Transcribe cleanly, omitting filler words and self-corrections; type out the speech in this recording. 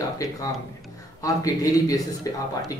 आपके काम में, आपके डेली बेसिस पे आप आर्टिकल।